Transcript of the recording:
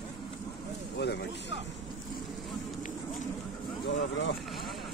Ode, Mrki. Dobro.